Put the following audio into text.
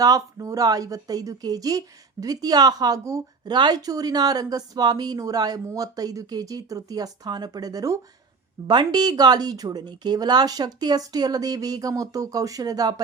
155 KG ದ್ವಿತೀಯ ಹಾಗೂ ರಾಯಚೂರಿನ ರಂಗಸ್ವಾಮಿ 135 ಕೆಜಿ ತೃತೀಯ ಸ್ಥಾನ ಪಡೆದರು. ಬಂಡಿ ಗಾಲಿ ಜೋಡಣೆ ಕೇವಲ ಶಕ್ತಿಯಷ್ಟೇ ಅಲ್ಲದೆ ವೇಗ ಮತ್ತು ಕೌಶಲ್ಯದ.